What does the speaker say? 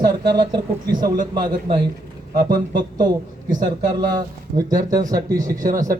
सरकारला तर कुठली सवलत मागत नाही. आपण बघतो की सरकारला विद्यार्थ्यांसाठी शिक्षणासाठी.